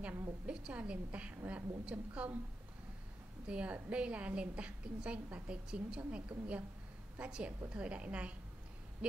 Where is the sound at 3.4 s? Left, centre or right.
Right.